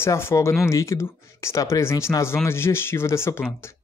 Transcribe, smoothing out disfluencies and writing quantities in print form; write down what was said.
Se afoga num líquido que está presente na zona digestiva dessa planta.